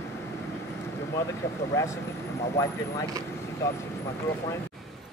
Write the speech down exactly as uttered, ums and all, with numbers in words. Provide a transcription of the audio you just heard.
Your mother kept harassing me, and my wife didn't like it. She thought she was my girlfriend.